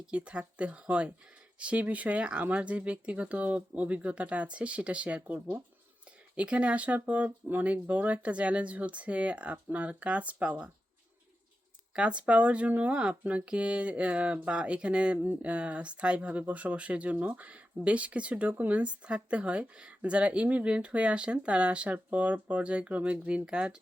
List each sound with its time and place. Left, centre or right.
0.1 s speech: centre
11.9 s speech: centre